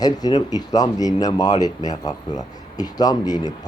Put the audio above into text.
Hepsini İslam dinine mal etmeye kalkıyorlar. İslam dini.